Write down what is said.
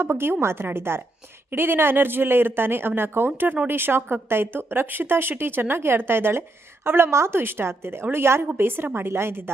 ಬಗ್ಗೆಯೂ ಮಾತನಾಡಿದ್ದಾರೆ. ಇಡೀ ದಿನ ಎನರ್ಜಿಯಲ್ಲೇ ಇರ್ತಾನೆ. ಅವನ ಕೌಂಟರ್ ನೋಡಿ ಶಾಕ್ ಆಗ್ತಾ ಇತ್ತು. ರಕ್ಷಿತಾ ಶೆಟ್ಟಿ ಚೆನ್ನಾಗಿ ಆಡ್ತಾ ಇದ್ದಾಳೆ. ಅವಳ ಮಾತು ಇಷ್ಟ ಆಗ್ತಿದೆ. ಅವಳು ಯಾರಿಗೂ ಬೇಸರ ಮಾಡಿಲ್ಲ ಎಂದಿದ್ದಾರೆ.